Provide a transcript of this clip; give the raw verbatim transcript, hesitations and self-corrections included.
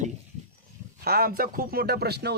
हा आमचा खूप मोठा प्रश्न.